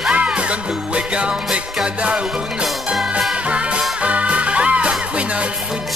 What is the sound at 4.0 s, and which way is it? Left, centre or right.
Music, right.